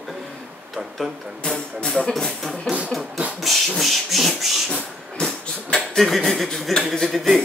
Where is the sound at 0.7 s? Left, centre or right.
Centre.